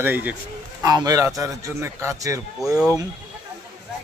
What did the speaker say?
এই যে আমের আচারের জন্য কাচের বয়ম।